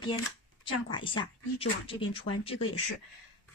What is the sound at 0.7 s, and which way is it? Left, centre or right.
Speech, centre.